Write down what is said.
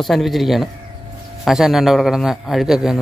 അവസാനിപ്പിച്ചിരിക്കുകയാണ്. ആശാൻ അവിടെ കിടന്ന അഴുക്കൊക്കെ ഒന്ന്.